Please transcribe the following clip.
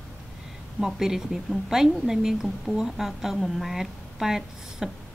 មកពីរាជធានីភ្នំពេញដែលមានកម្ពស់ដល់ទៅ1ម៉ែត្រ80។